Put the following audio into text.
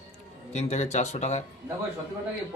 300 থেকে 400 টাকায়।